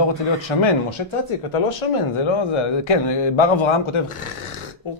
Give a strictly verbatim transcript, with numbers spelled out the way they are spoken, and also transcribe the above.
לא רוצה להיות שמן, משה צציק, אתה לא שמן, זה לא זה, כן, בר אברהם כותב.